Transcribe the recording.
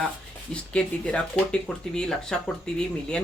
ಇಷ್ಟು ಗೆದ್ದಿದ್ದೀರಾ, ಕೋಟಿ ಕೊಡ್ತೀವಿ, ಲಕ್ಷ ಕೊಡ್ತೀವಿ, ಮಿಲಿಯನ್.